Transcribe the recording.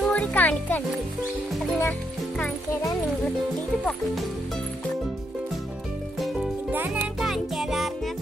കൂടി കാണിക്കണ്ട്, അത് ഞാൻ കാണിച്ചു തരാം. നിങ്ങൾ കൂട്ടിയിട്ട് പോകാം. ഇതാ ഞാൻ കാണിച്ചു തരാറുന്ന.